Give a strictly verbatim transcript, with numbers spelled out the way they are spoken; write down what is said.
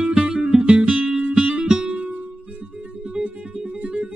(no speech)